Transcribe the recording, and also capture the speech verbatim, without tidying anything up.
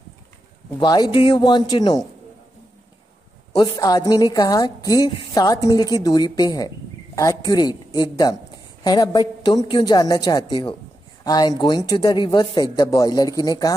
Why do you want to know? उस आदमी ने कहा कि सात मील की दूरी पे है, एक्यूरेट एकदम, है ना, बट तुम क्यों जानना चाहते हो? I am going to the river, said the boy. लड़की ने कहा।